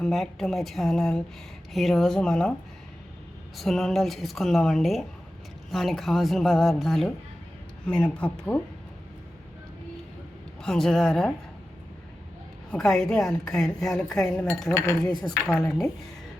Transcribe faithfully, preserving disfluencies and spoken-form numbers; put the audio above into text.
Back to my channel. ఈరోజు మనం సున్నుండలు చేసుకుందామండి. దానికి కావాల్సిన పదార్థాలు మినపప్పు, పంచదార, ఒక ఐదు యాలక్కాయలు. యాలక్కాయలు మెత్తగా పొడి చేసేసుకోవాలండి.